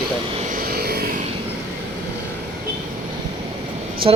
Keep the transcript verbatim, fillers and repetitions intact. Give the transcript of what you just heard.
Sir.